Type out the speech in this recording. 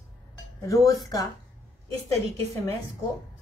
रोज का। इस तरीके से मैं इसको।